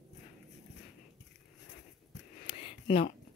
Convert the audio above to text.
No.